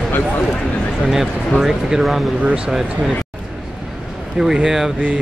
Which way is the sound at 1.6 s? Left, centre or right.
Centre.